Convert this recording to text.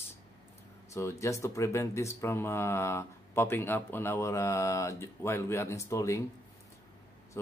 So just to prevent this from popping up on our while we are installing.